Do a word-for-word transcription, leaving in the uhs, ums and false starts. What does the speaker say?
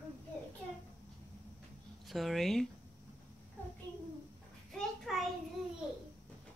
Sorry?